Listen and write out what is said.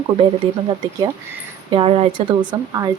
കുബേരദീപം കത്തിക്കുക. വ്യാഴാഴ്ച ദിവസം. ആഴ്ച.